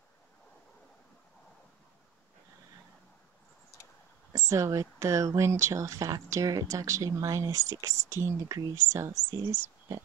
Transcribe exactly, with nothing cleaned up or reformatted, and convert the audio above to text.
So with the wind chill factor, it's actually minus sixteen degrees Celsius, but